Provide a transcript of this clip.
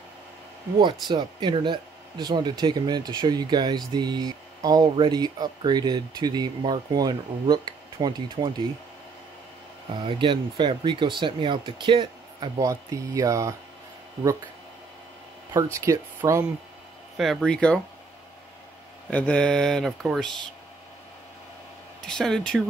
What's up, Internet? Just wanted to take a minute to show you guys the already upgraded to the Mark 1 Rook 2020. Again, Fabreeko sent me out the kit. I bought the Rook parts kit from Fabreeko. And then, of course, decided to